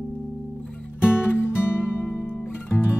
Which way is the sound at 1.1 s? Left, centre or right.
Left.